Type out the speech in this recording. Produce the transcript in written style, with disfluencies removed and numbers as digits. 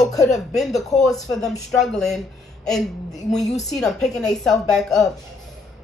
Could have been the cause for them struggling, and when you see them picking themselves back up.